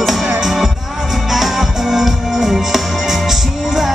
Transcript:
Life without us seems like.